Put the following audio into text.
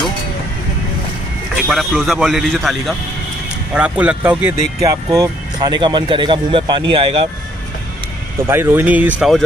एक बार आप क्लोजअप और ले लीजिए थाली का, और आपको लगता हो कि ये देख के आपको खाने का मन करेगा, मुंह में पानी आएगा, तो भाई रोहिणी ईस्ट आओ।